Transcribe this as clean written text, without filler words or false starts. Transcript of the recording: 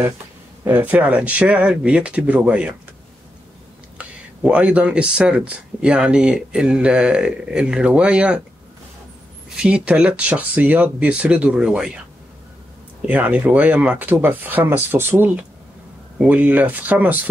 فعلا شاعر بيكتب رواية. وأيضا السرد، يعني الرواية في ثلاث شخصيات بيسردوا الرواية. يعني الرواية مكتوبة في 5 فصول، وفي 5.